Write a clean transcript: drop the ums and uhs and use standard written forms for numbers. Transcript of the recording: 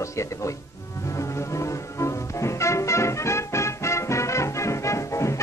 Siete voi.